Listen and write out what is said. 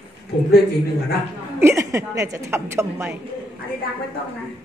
ผมเลือกเองดีกว่านะ แล้วจะทำทำไม อันนี้ดังไม่ต้องนะ